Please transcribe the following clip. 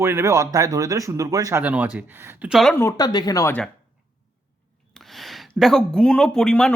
করে নেবে, অধ্যায় ধরে ধরে সুন্দর করে সাজানো আছে। তো চলো নোটটা দেখে নেওয়া যাক। দেখো, গুণ ও পরিমাণ।